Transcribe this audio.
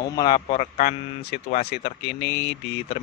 Mau melaporkan situasi terkini di